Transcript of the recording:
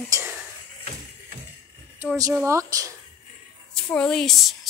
Doors are locked. It's for lease.